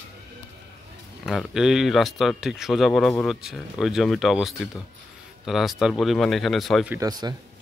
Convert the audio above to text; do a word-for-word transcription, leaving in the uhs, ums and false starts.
আর এই রাস্তার ঠিক সোজা বরাবর হচ্ছে ওই জমিটা অবস্থিত। তো রাস্তার পরিমাণ এখানে ছয় ফিট আছে।